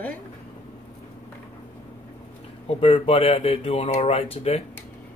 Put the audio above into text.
Hope everybody out there doing all right today.